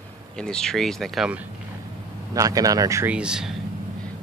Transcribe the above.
In these trees, and they come knocking on our trees.